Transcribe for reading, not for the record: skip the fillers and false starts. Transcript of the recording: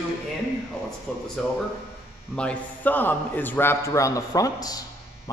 In, oh, let's flip this over. My thumb is wrapped around the front.